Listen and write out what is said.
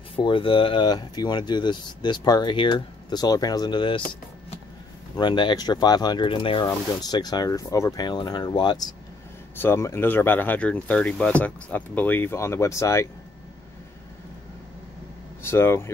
For the if you want to do this part right here, the solar panels into this, run the extra 500 in there. I'm doing 600 overpanel and 100 watts. So and those are about 130 bucks, I believe, on the website. So